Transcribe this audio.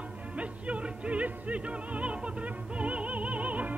Με έχει ορκίσει για να παντρευτώ.